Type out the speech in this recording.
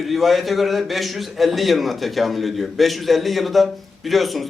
Rivayete göre de 550 yılına tekamül ediyor. 550 yılı da biliyorsunuz.